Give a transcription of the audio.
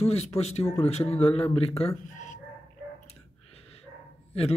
Un dispositivo de conexión inalámbrica, el